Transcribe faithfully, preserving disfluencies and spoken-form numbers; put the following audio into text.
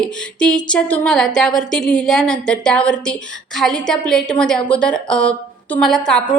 ती इच्छा तुम्हाला त्यावरती लिहिल्यानंतर त्यावरती खाली त्या प्लेटमध्ये अगोदर तुम्हाला कापूर.